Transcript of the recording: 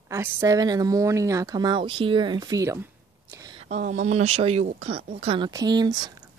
At 7 in the morning, I come out here and feed them. I'm gonna show you what kind of cans.